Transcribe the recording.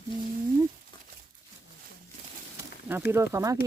เอาพี่โรดเข้ามาพี่